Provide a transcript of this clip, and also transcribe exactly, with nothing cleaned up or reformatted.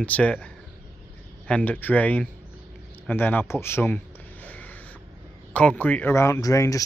It end at drain, and then I'll put some concrete around drain just.